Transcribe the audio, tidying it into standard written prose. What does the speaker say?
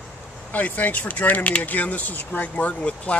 Hi, thanks for joining me again. This is Greg Martin with